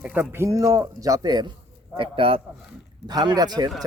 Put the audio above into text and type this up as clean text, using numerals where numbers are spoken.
একটা ভিন্ন জাতের একটা ধান গাছের।